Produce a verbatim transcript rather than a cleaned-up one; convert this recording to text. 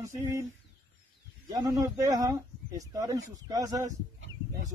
Civil ya no nos deja estar en sus casas, en sus